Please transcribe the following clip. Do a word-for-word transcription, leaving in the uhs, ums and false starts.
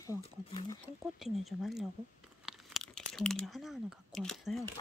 왔거든요. 손 코팅을 좀 하려고 이렇게 종이를 하나하나 갖고 왔어요.